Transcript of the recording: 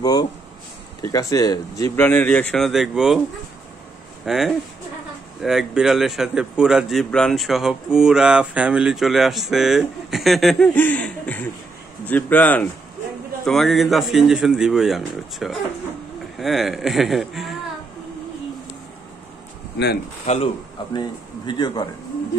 ঠিক আছে, জিবরানের রিয়াকশনও দেখবো। হ্যাঁ, এক বিড়ালের সাথে পুরা জিবরান সহ পুরা ফ্যামিলি চলে আসছে। জিবরান, তোমাকে কিন্তু আজকে ইঞ্জেকশন দিবই আমি, বুঝছো? হ্যাঁ, নেন খালু, আপনি ভিডিও করেন।